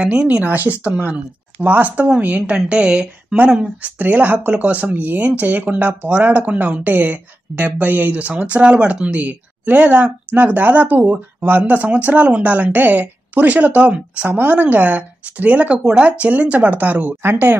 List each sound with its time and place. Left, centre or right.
0.0 s speech: right
1.6 s speech: right
3.8 s speech: right
17.2 s speech: right